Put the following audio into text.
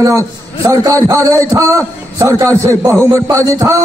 सरकार ह्या रही था, सरकार से बहुमत पाजी था।